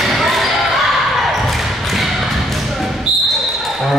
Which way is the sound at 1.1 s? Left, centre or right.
Centre.